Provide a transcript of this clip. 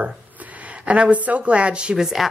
And I was so glad she was at